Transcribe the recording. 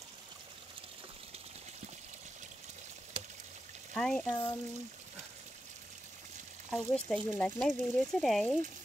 I wish that you liked my video today.